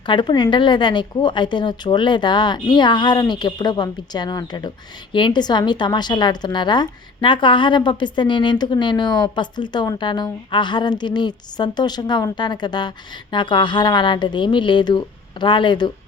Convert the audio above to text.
కడుపు నిండలేదా నీకు? అయితే నువ్వు చూడలేదా? నీ ఆహారం నీకు ఎప్పుడో పంపించాను అంటాడు. ఏంటి స్వామి తమాషాలాడుతున్నారా? నాకు ఆహారం పంపిస్తే నేను ఎందుకు పస్తులతో ఉంటాను? ఆహారం తిని సంతోషంగా ఉంటాను కదా. నాకు ఆహారం అలాంటిది ఏమీ లేదు, రాలేదు.